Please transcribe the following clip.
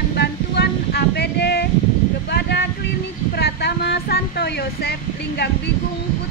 Bantuan APD kepada Klinik Pratama Santo Yosef Linggang Bigung.